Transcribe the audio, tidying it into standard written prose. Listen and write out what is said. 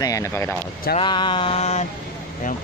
Ayan, napakita ko. Charan! Ayan.